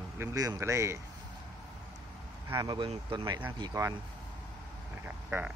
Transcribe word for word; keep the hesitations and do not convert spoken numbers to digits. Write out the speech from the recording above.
ลืมๆก็เลย พามาเบิ่งต้นไม้ทางผีก่อน นะครับก็